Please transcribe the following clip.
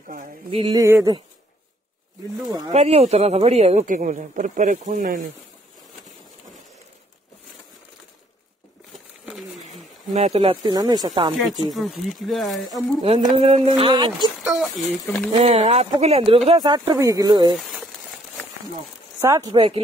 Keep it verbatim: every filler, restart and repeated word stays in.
बिल्ली है तो बिल्लू पर ये उतरना था बढ़िया। रुक एक मिनट पर पर खून नहीं। मैं तो लाती हूँ ना हमेशा काम की चीज। ठीक ले आए अमरूद। अंदर अंदर अंदर तो एक आपको ले अंदर पता साठ रुपए किलो है, साठ रुपए किलो।